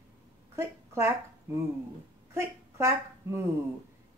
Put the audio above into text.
Click, clack, moo. Click, clack, moo.